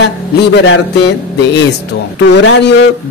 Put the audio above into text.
Liberarte de esto. Tu horario.